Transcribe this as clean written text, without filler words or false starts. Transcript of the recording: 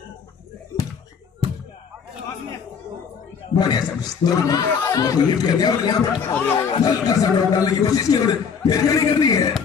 बढ़िया सर्विस, दोनों बॉल को लिफ्ट कर दिया और यहाँ पर हल्का सा ड्रॉप डालने की कोशिश की और फिर खड़ी कर दी है।